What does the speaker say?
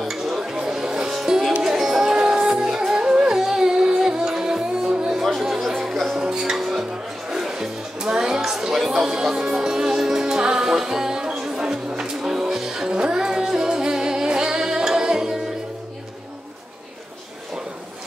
Моя стрела.